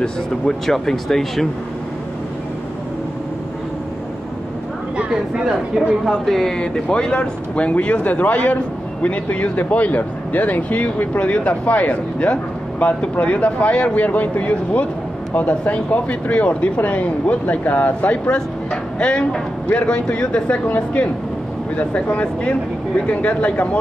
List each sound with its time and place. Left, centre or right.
0.0 s speech: centre
5.3 s a woman's voice: centre
6.0 s speech: centre; by 23.8 s left